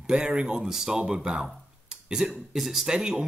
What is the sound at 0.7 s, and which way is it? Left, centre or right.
Speech, centre.